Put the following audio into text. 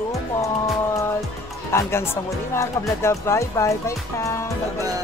Mall. Hanggang sa muli mga kablada. Bye-bye. Bye, Cam. Bye-bye.